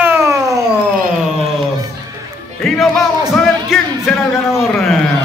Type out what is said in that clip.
Y nos vamos a ver quién será el ganador.